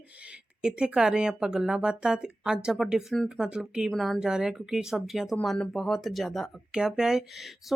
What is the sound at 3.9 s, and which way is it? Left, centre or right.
Speech, centre.